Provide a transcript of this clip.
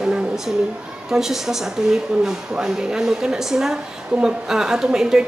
Kanang unsa ni conscious ta sa atong ngipon nga kuan kay ano kana sila kung atong ma-entertain.